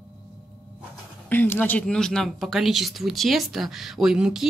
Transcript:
Значит, нужно по количеству теста, ой, муки.